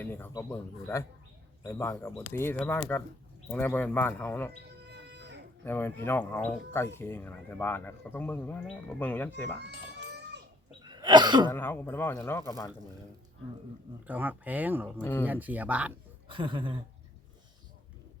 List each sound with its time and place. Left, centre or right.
0.0 s speech: centre
4.8 s bird: right
5.6 s speech: centre
9.6 s a sound: right
10.8 s throat clearing: centre
11.4 s speech: centre
14.1 s speech: centre
15.0 s speech: centre
15.3 s speech: centre
16.3 s speech: centre